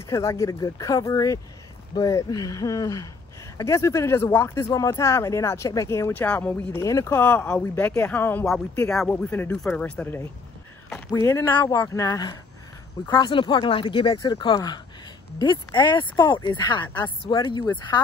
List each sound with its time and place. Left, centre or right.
0.0 s speech: centre